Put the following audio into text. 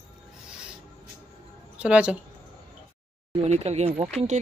चलो आ जाओ। वो निकल गए वॉकिंग के।